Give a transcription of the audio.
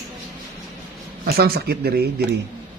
Asang sakit diri, diri.